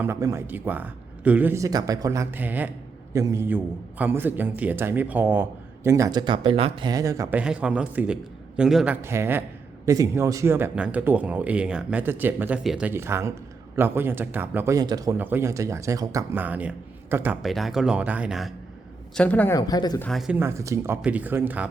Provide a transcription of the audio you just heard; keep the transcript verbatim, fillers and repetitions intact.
รักใหม่ๆดีกว่า หรือเลือกที่จะกลับไปเพราะรักแท้ยังมีอยู่ ความรู้สึกยังเสียใจไม่พอ ยังอยากจะกลับไปรักแท้จะกลับไปให้ความรักสึกยังเลือกรักแท้ ในสิ่งที่เราเชื่อแบบนั้นกับตัวของเราเองอะแม้จะเจ็บแม้จะเสียใจกี่ครั้ง เราก็ยังจะกลับ เราก็ยังจะทน เราก็ยังจะอยากให้เขากลับมาเนี่ย ก็กลับไปได้ก็รอได้นะ ชั้นพลังงานของไพ่ใบสุดท้ายขึ้นมาคือ King of Pentacles ครับ